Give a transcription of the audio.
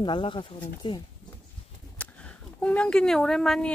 날라가서 그런지. 홍명기님 오랜만이에요.